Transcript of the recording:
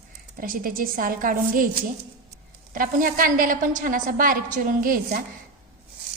तर अशी त्याची साल काढून घ्यायची. तर आपण ह्या कांद्याला पण छान असा बारीक चिरून घ्यायचा.